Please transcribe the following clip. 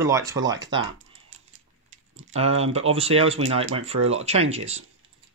The lights were like that. But obviously, as we know, it went through a lot of changes.